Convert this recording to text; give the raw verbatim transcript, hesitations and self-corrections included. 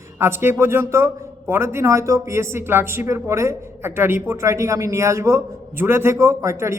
আজকে এই পর্যন্ত। পরের দিন হয়তো পিএসসি ক্লার্কশিপের পরে একটা রিপোর্ট রাইটিং আমি নিয়ে আসবো। জুড়ে থেকো কয়েকটা।